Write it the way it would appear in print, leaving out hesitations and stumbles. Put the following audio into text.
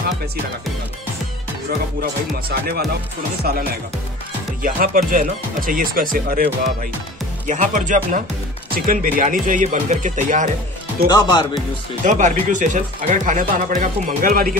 आप ऐसे ही लगा के निकालो, पूरा का पूरा भाई मसाले वाला, थोड़ा सा सालन आएगा। तो यहाँ पर जो है ना, अच्छा ये इसको ऐसे, अरे वाह भाई, यहाँ पर जो अपना चिकन बिरयानी जो है ये बन करके तैयार है। तो the barbecue station, अगर खाना तो आना पड़ेगा आपको मंगलवारी के।